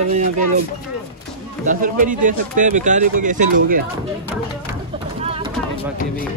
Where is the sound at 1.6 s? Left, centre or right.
Right.